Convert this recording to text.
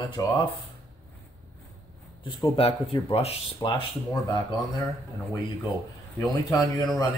Much off, just go back with your brush, splash some more back on there, and away you go. The only time you're going to run